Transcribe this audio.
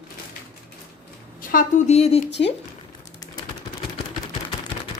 ছাতু দিয়ে দিচ্ছি।